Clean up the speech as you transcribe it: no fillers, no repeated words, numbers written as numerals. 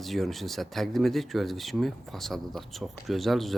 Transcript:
Görünüşünü sizə təqdim edirik. Gördüyünüz kimi fasadı da çox gözəl.